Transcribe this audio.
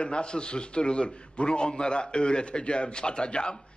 Nasıl susturulur bunu onlara öğreteceğim, satacağım.